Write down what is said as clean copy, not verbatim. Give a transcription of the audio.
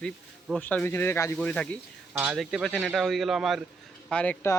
Roaster মেশিনের কাজ করে থাকি। আর দেখতে পাচ্ছেন এটা হয়ে গেল আমার আর একটা।